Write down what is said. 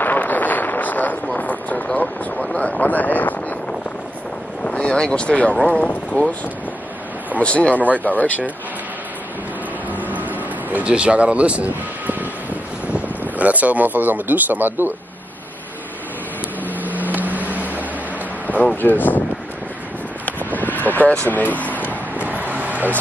I don't get hands. Y'all see how this motherfucker turned out? So why not? Why not ask me? I mean, I ain't gonna steer y'all wrong, of course. I'm gonna send y'all in the right direction. It's just y'all gotta listen. When I tell motherfuckers I'm gonna do something, I do it. I don't just procrastinate. Like